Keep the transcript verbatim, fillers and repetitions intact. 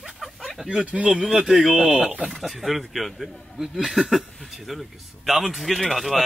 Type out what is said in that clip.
이거 둔 거 없는 것 같아, 이거. 제대로 느꼈는데? 제대로 느꼈어. 남은 두 개 중에 가져가.